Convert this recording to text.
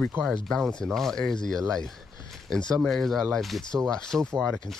Requires balance in all areas of your life. And some areas of our life get so far out of control.